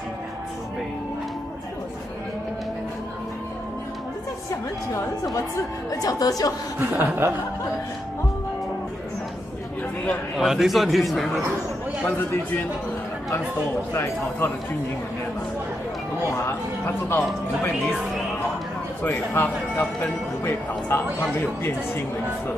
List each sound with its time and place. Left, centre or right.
4.9 s a woman's voice: left
6.8 s speech: right
10.3 s a man's voice: centre
12.0 s speech: left
13.9 s speech: left
16.3 s speech: left
19.0 s speech: left